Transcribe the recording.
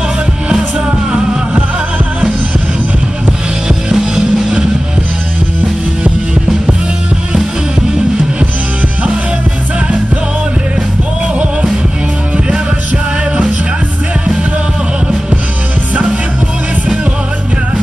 Назад. То ли рыцарь, то ли бог, превращает он счастье в гроб. Сам не будет сегодня.